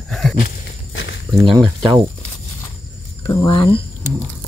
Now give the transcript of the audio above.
เผิ้งหยังล่ะเจ้า เผิ้งหวาน